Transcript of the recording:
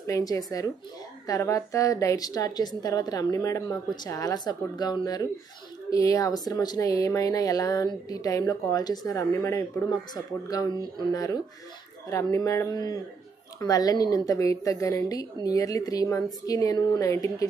Explain చేశారు. తర్వాత diet start చేసిన తర్వాత రమణి మేడం మాకు చాలా సపోర్ట్గా ఉన్నారు. ఏ అవసరం వచ్చినా, ఏమైనా, ఎలాంటి టైంలో కాల్ చేసినా రమణి మేడం ఎప్పుడూ మాకు సపోర్ట్గా ఉన్నారు. రమణి మేడం వల్ల నేను ఇంత వెయిట్ తగ్గానండి. నియర్లీ 3 మంత్స్కి నేను 19 kg.